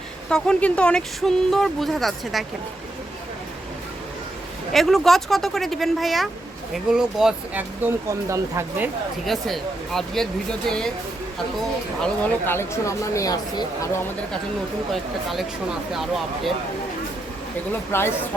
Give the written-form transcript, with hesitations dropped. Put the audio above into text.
তখন কিন্তু অনেক সুন্দর বোঝা যাচ্ছে। দেখেন, এগুলো গজ কত করে দিবেন ভাইয়া? এগুলো গজ একদম কম দাম থাকবে, ঠিক আছে? আজকের ভিডিওতে এত ভালো ভালো কালেকশন আমরা নিয়ে আসছি, আরও আমাদের কাছে নতুন কয়েকটা কালেকশন আছে, আরও আপডেট। এগুলো প্রাইস।